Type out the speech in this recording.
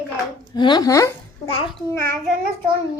হ্যাঁ হ্যাঁ। গাছ না জন্য।